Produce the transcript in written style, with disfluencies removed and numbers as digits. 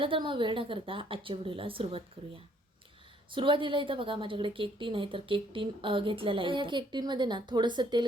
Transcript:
तर मग वेळ न करता आजच्या व्हिडिओला सुरुवात करूया. सुरुवातीला इथं बघा, माझ्याकडे केक टीन आहे, तर केक टीन घेतलेला आहे. या केक टीनमध्ये ना थोडंसं तेल.